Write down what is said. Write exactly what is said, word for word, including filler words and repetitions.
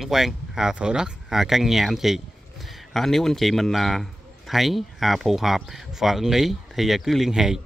Quan à, thửa đất à, căn nhà anh chị. À, nếu anh chị mình à, thấy à, phù hợp và ưng ý thì à, cứ liên hệ.